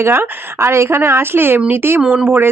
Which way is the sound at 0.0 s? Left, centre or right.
Right.